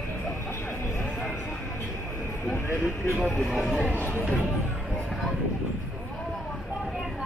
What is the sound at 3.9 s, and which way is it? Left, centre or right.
Speech, left.